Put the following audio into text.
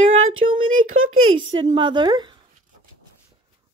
There are too many cookies, said Mother.